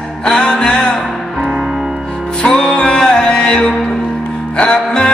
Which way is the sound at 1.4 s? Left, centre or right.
Centre.